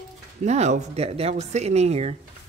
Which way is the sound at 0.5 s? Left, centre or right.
Right.